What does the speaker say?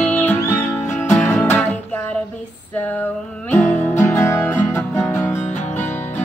Why you gotta be so mean?